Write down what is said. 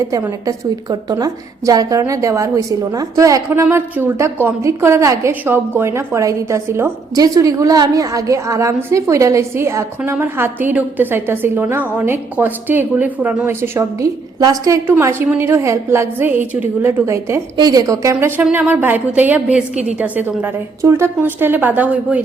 তেমন একটা সুইট করতো না, যার কারণে দেওয়ার হয়েছিল না। তো এখন আমার চুলটা কমপ্লিট করার আগে সব গয়না পরাই দিতাছিল। যে চুড়িগুলো আমি আগে আরামসে পইরা লাইছি, এখন আমার হাতেই ঢুকতে চাইতাছিল না, অনেক কষ্টে এগুলি ফুরানো হয়েছে সবটি। লাস্টে একটু মাসিমণিরও হেল্প লাগছে এই চুড়িগুলো ঢুকাইতে। এই দেখো, ক্যামেরার সামনে আমার ভাই পুতাইয়া ভেজকি দিতাছে তোমরারে। চুলটা কোন স্টাইলে বাঁধা হইব।